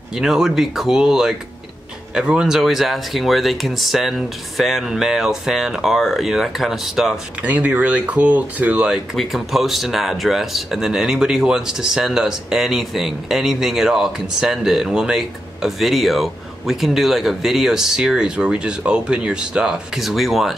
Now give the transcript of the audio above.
You know, it would be cool, like, everyone's always asking where they can send fan mail, fan art, you know, that kind of stuff. I think it'd be really cool to, like, we can post an address, and then anybody who wants to send us anything, anything at all, can send it, and we'll make a video. We can do like a video series where we just open your stuff, because we want